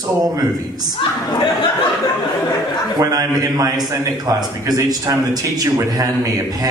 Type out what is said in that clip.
Saw movies when I'm in my Icelandic class, because each time the teacher would hand me a pen.